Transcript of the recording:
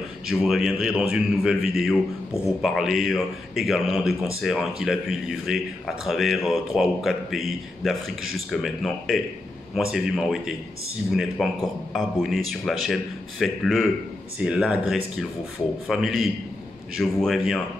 Je vous reviendrai dans une nouvelle vidéo pour vous parler également de concerts qu'il a pu livrer à travers 3 ou 4 pays d'Afrique jusque maintenant. Et moi, c'est Mawete. Si vous n'êtes pas encore abonné sur la chaîne, faites-le. C'est l'adresse qu'il vous faut. Family, je vous reviens.